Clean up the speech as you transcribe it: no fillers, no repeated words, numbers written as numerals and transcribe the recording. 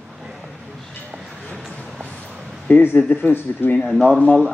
Here's the difference between a normal